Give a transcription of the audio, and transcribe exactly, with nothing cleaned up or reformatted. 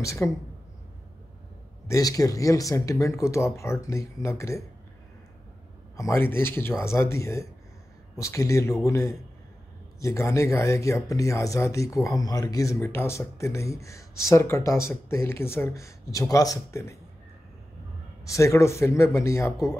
से कम देश के रियल सेंटिमेंट को तो आप हर्ट नहीं ना करें। हमारी देश की जो आज़ादी है उसके लिए लोगों ने ये गाने गाए कि अपनी आज़ादी को हम हरगिज़ मिटा सकते नहीं, सर कटा सकते हैं लेकिन सर झुका सकते नहीं। सैकड़ों फिल्में बनी, आपको।